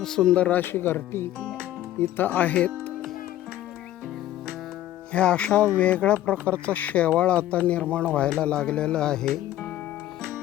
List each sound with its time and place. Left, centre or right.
0.0 s speech: centre
0.3 s speech: left
0.6 s speech: left
5.1 s speech: left